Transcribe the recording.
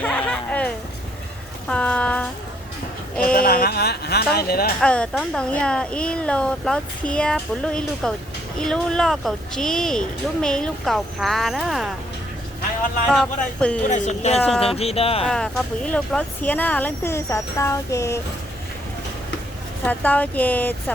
Ho toob ntoo yog ib lus 4000, puv luj ib lub loj 15, lub me ib lub 10 phav na. Qos pwm yog, qos pwm ib lus 4000 na, leej twg xav tau ces, xav tau ces xav.